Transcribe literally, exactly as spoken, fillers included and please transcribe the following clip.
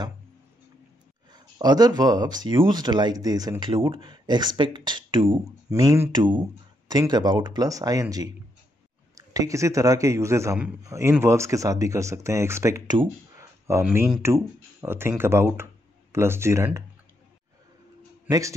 Other verbs used like this include expect to, mean to, think about plus ing. ठीक इसी तरह के uses हम इन वर्ब्स के साथ भी कर सकते हैं, expect to, mean to, think about plus gerund. Next.